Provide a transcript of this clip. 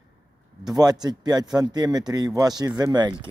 25 сантиметрів ваші земельки.